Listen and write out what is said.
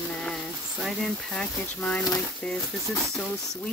I didn't package mine like this. This is so sweet.